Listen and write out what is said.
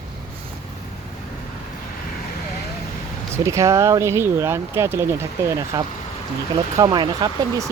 สวัสดีครับวันนี้ที่อยู่ร้านแก้วเจริญยนต์แทรกเตอร์นะครับนี่ก็รถเข้าใหม่นะครับเป็น DC